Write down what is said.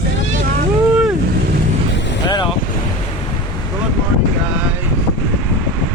Uy! Ayan o. Good morning, guys.